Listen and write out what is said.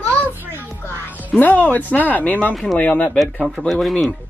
Small for you guys. No, it's not. Me and Mom can lay on that bed comfortably. What do you mean?